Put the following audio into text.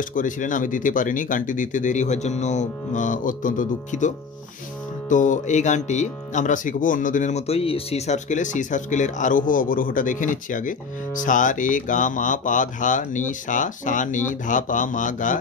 করেছিলেন, আমি দিতে পারিনি, গানটি দিতে দেরি হওয়ার জন্য অত্যন্ত দুঃখিত। তো এই গানটি আমরা শিখবো অন্য দিনের মতোই সি শার্প স্কেলে। সি শার্প স্কেলের আরোহ অবরোহটা দেখে নিচ্ছি আগে। সা রে গা মা পা ধা নি সা, সা নি ধা পা মা গা।